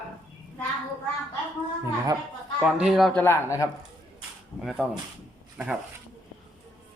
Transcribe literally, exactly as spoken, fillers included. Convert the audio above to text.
ล้างลูกล้างแป๊บนึง นี่นะครับ ก่อนที่เราจะล้างนะครับ มันก็ต้องนะครับ